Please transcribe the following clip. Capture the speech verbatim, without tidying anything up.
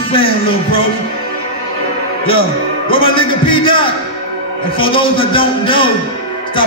Fam, little bro. Yo, where my nigga P Dot? And for those that don't know, stop.